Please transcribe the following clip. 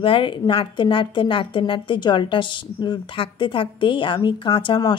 এবার নাড়তে নাড়তে নাড়তে নাড়তে জলটা থাকতে থাকতেই আমি কাঁচা।